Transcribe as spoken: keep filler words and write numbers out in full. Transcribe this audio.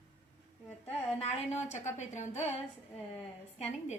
ಇವತ್ತು ನಾಳೆನೂ ಚೆಕಪ್ ಐತ್ರಿ ಒಂದು ಸ್ಕ್ಯಾನಿಂಗ್.